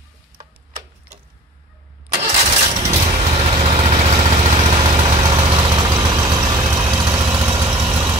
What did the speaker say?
(no speech)